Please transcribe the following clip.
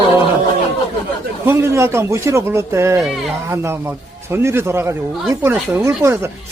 공주님 아까 무시로 부를 때, 야, 나 막 전율이 돌아가지고 울 뻔했어요. 울 뻔했어.